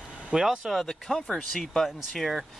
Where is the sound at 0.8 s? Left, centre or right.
Centre.